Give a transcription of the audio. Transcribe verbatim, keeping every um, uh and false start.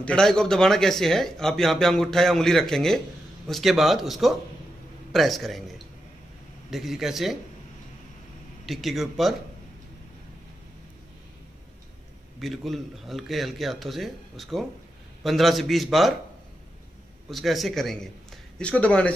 चढ़ाई को अब दबाना कैसे है, आप यहाँ पे अंगूठा या उंगली रखेंगे, उसके बाद उसको प्रेस करेंगे। देखिए जी कैसे, टिक्की के ऊपर बिल्कुल हल्के हल्के हाथों से उसको पंद्रह से बीस बार उसको ऐसे करेंगे। इसको दबाने।